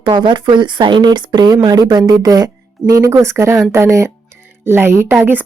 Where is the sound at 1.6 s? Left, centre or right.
Right.